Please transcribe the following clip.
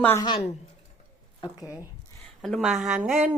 Halumahan. Okay. Halumahan. Ngayon,